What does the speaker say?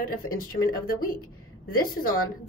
Of Instrument of the Week. This is on